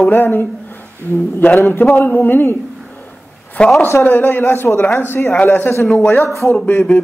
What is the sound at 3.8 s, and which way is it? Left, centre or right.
A man's voice, left.